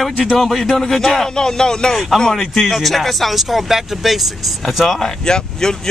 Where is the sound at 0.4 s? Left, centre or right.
Centre.